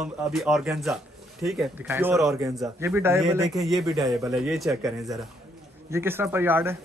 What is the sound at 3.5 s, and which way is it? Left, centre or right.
A man's voice, centre.